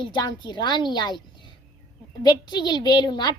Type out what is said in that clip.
ஜான்சி ராணியாய், வெற்றியில் வேலு.